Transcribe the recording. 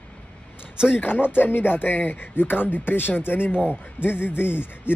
So you cannot tell me that you can't be patient anymore. This is this. You